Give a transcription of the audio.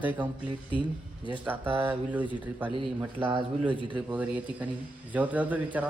Complete 3 just आता विलोळीची trip आलेली. म्हटलं आज विलोळीची ट्रिप वगैरे येते का नाही, जेवता जेवता विचार.